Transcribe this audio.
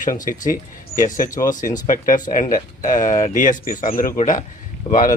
ఇచ్చి SHOs, inspectors and DSPs అందరూ కూడా వాళ్ళ.